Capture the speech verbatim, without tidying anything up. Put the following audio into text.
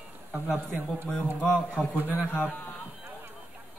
สำหรับเสียงปรบมือผมก็ขอบคุณด้วยนะครับ